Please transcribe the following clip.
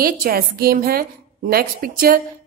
ये chess game है। Next picture.